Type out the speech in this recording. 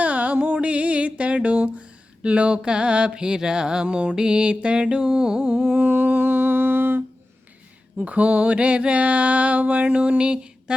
రాముడీతడు లోకాభిరాముడీతడు. ఘోర రావణుని.